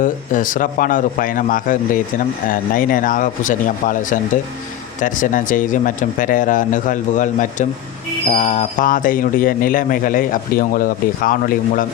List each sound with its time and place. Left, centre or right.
0.0 s a man's voice: left